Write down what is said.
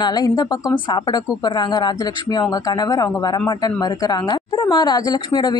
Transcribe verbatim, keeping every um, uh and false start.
அதனால இந்த பக்கம் சாப்பிட கூப்பிடுறாங்க ராஜலட்சுமி அவங்க கணவர். அவங்க வரமாட்டேன்னு மறுக்கிறாங்க. அப்புறமா ராஜலட்சுமியோட.